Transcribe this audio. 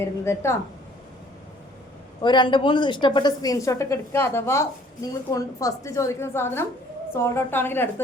വരുന്നത് കേട്ടോ. ഒരു രണ്ട് മൂന്ന് ഇഷ്ടപ്പെട്ട സ്ക്രീൻഷോട്ടൊക്കെ എടുക്കുക. അഥവാ നിങ്ങൾ ഫസ്റ്റ് ചോദിക്കുന്ന സാധനം സോൾഡ് ഔട്ട് ആണെങ്കിൽ അടുത്ത.